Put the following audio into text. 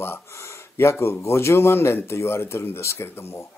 は約50万年と言われてるんですけれども。